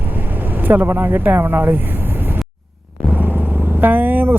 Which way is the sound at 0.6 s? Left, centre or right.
Right.